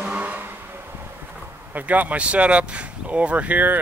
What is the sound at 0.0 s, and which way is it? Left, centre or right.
Vehicle, right.